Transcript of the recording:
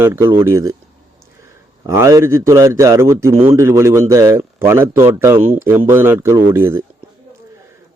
நாட்கள் ஓடியது. 1963இல் வெளிவந்த பணத்தோட்டம் 80 நாட்கள் ஓடியது.